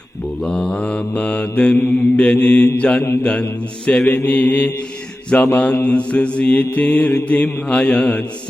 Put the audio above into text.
Bulamadım beni candan seveni, zamansız yitirdim hayat.